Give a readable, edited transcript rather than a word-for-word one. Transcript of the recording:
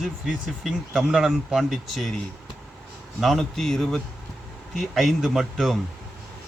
Free shipping Tamil Nadu, Pondicherry. 425 மட்டும்.